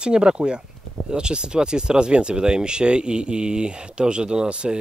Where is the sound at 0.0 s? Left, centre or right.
Right.